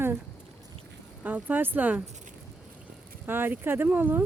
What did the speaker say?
Alparslan. Harika değil mi oğlum?